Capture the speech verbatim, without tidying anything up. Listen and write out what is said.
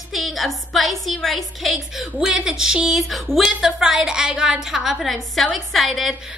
Thing of spicy rice cakes with cheese with the fried egg on top, and I'm so excited.